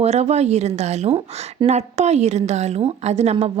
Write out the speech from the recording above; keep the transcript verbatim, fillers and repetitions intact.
உறவாக இருந்தாலும் நட்பாக இருந்தாலும் அது நம்ம.